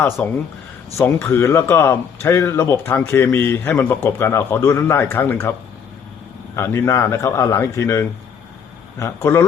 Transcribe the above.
สองผืนแล้วก็ใช้ระบบทางเคมีให้มันประกบกันเอาขอดูด้านหน้าอีกครั้งหนึ่งครับ นี่หน้านะครับเอาหลังอีกทีหนึ่ง นะคนละ